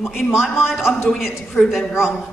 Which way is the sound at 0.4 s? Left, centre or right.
Centre.